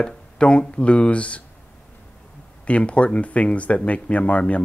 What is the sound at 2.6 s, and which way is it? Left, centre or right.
Speech, left.